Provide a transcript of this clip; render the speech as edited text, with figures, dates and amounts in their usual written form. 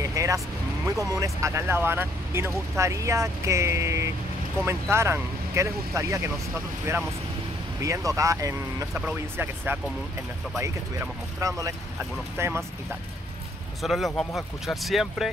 Callejeras muy comunes acá en La Habana y nos gustaría que comentaran qué les gustaría que nosotros estuviéramos viendo acá en nuestra provincia, que sea común en nuestro país, que estuviéramos mostrándoles algunos temas y tal. Nosotros los vamos a escuchar siempre.